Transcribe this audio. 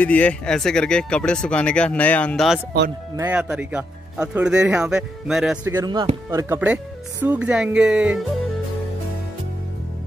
दिए ऐसे करके कपड़े सुखाने का नया अंदाज और नया तरीका। अब थोड़ी देर यहाँ पे मैं रेस्ट करूँगा और कपड़े सूख जाएंगे।